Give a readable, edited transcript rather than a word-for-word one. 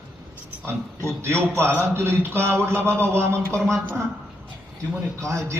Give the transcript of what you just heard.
आणि तो देव पाहिला आणि तिला इतका आवडला बाबा वामन परमात्मा. ती म्हणे काय देव.